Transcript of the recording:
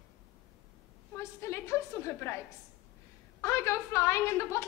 My stiletto sommer breaks. I go flying and the bottle.